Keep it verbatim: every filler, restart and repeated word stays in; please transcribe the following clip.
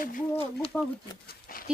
गुफा होती.